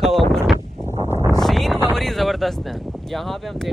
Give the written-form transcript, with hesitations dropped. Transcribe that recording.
हुआ ऊपर सीन बड़ी ज़बरदस्त है। यहाँ पे हम देख।